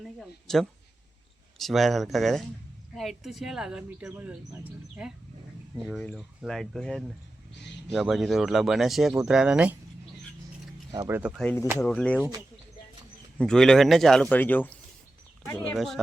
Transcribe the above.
ચમ બહાર હલકા કરે. લાઈટ તો છે લાગે મીટરમાં જોઈ પાછળ હે. જોઈ લો, લાઈટ તો છે જ ને. જો આ બાજુ તો રોટલા બને છે કૂતરાના નહીં. આપણે તો ખાઈ લીધું છે રોટલી એવું. જોઈ લો હેડ ને, ચાલુ કરી જવું. ચલો guys.